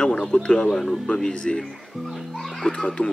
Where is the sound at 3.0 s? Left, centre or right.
Left.